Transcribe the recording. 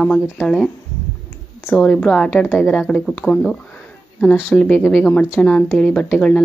ಆರಾಮಾಗಿರ್ತಾಳೆ. So ಅವರಿಬ್ಬರು ಆಟ ಆಡ್ತಾ ಇದ್ದಾರೆ ಆ ಕಡೆ ಕೂತ್ಕೊಂಡು. ನಾನು ಅಷ್ಟರಲ್ಲಿ ಬೇಗ ಬೇಗ ಮಡ್ಚೋಣ ಅಂತೇಳಿ ಬಟ್ಟೆಗಳನ್ನೆಲ್ಲ.